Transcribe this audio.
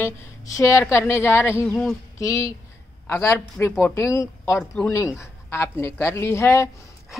Share करने जा रही हूँ कि अगर रिपोर्टिंग और प्रूनिंग आपने कर ली है।